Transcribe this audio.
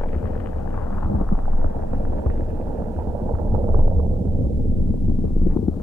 (no speech)